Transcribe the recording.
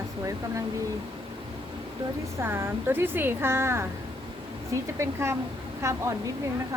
สวยกำลังดี ตัวที่สามตัวที่สี่ค่ะ สีจะเป็นครามครามอ่อนนิดนึงนะคะ